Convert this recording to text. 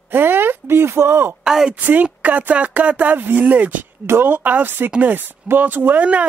Eh? Before, I think Katakata village don't have sickness. But when I